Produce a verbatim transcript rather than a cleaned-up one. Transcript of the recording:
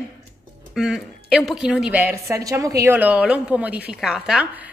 Mm, è un pochino diversa, diciamo che io l'ho, l'ho un po' modificata.